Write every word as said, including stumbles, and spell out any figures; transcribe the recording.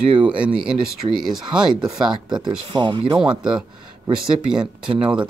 Do in the industry is hide the fact that there's foam. You don't want the recipient to know that.